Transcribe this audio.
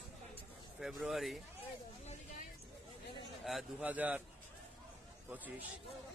ফেব্রুয়ারি 2025।